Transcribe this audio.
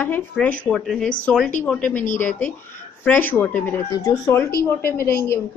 है? Fresh water है, salty water में नहीं रहते, फ्रेश वाटर में रहते। जो सॉल्टी वाटर में रहेंगे उनको।